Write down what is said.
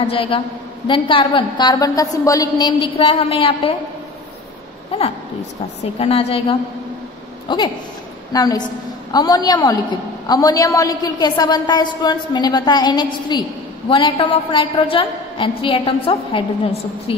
आ जाएगा। Then carbon, carbon का symbolic name दिख रहा है हमें यहाँ पे, है ना, तो इसका सेकंड आ जाएगा। Okay, now next ammonia molecule. Ammonia molecule कैसा बनता है स्टूडेंट्स? मैंने बताया NH3, 1 atom of nitrogen and 3 atoms of hydrogen, so 3।